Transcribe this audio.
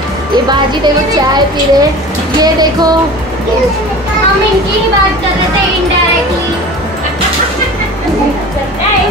ये बाजी देखो चाय पी रहे, ये देखो। हम इनकी ही बात कर रहे थे इनडायरेक्टली।